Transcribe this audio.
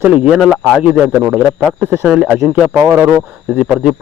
ಏನೆಲ್ಲ ಆಗಿದೆ ಅಂತ ನೋಡಿದ್ರೆ, ಪ್ರಾಕ್ಟೀಸ್ ಸೆಷನಲ್ಲಿ ಅಜಿಂಕ್ಯ ಪವಾರ್ ಅವರು, ಪ್ರದೀಪ್.